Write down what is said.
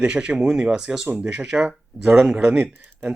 देशाचे मूळ निवासी असून देशाच्या जडणघडणीत त्यांचा.